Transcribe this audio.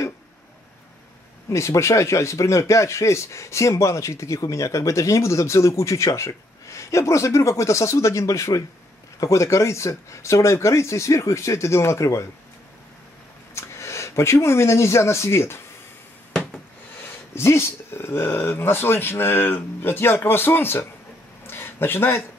Если большая чашка, если, например, 5, 6, 7 баночек таких у меня, как бы это я не буду там целую кучу чашек. Я просто беру какой-то сосуд один большой, какой-то корыце, вставляю в корыце и сверху их все это дело накрываю. Почему именно нельзя на свет? Здесь на солнечное, от яркого солнца начинает